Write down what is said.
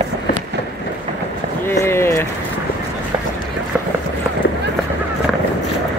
Yeah.